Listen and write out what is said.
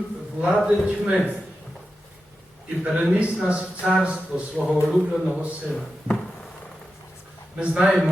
Влади тьми і переніс нас в царство свого улюбленого Сина. Ми знаємо,